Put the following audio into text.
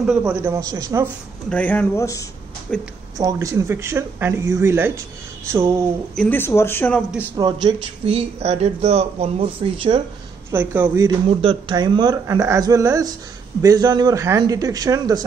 To the project demonstration of dry hand wash with fog disinfection and UV light. So in this version of this project we added the one more feature, like we removed the timer, and as well as based on your hand detection the